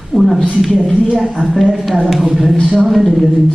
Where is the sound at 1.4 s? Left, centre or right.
Centre.